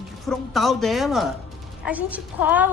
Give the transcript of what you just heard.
frontal dela. A gente cola.